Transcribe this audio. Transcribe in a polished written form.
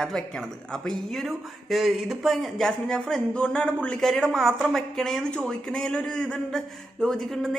വെക്കണത്. അപ്പൊ ഈ ഒരു ഇതിപ്പോ ജാസ്മിൻ ജാഫർ എന്തുകൊണ്ടാണ് പുള്ളിക്കാരിയുടെ മാത്രം വെക്കണേന്ന് ചോദിക്കണേലൊരു ഇതുണ്ട്, ലോജിക് ഉണ്ടെന്ന്.